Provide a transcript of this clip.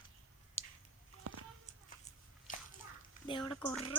അവിടെ കുറേ.